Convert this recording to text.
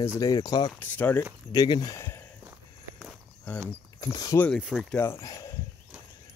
Is at 8 o'clock to start it digging. I'm completely freaked out.